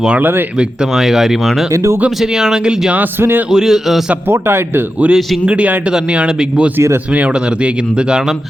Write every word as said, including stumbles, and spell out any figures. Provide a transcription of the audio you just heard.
വളരെ വ്യക്തമായ കാര്യമാണ്. എന്റെ ഊഹം ശരിയാണെങ്കിൽ ജാസ്മിന് ഒരു സപ്പോർട്ടായിട്ട്, ഒരു ശിങ്കിടിയായിട്ട് തന്നെയാണ് ബിഗ് ബോസ് ഈ റസ്മിനെ അവിടെ നിർത്തിയേക്കുന്നത്. കാരണം